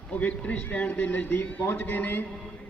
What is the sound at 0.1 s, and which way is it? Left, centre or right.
A man's voice, left.